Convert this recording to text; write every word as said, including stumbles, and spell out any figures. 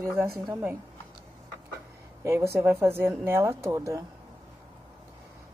Assim também. E aí, você vai fazer nela toda.